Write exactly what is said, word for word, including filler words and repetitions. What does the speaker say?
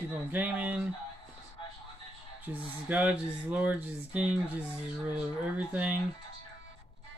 Keep on gaming. Jesus is God, Jesus is Lord, Jesus is King, Jesus is ruler of everything.